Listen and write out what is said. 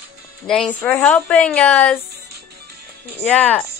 Thanks for helping us. Yeah.